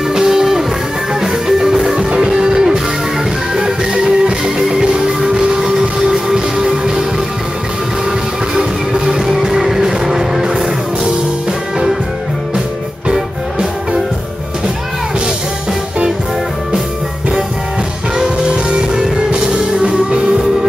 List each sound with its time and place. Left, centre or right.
0.1 s music: centre
8.5 s music: centre
13.1 s music: centre
18.9 s music: centre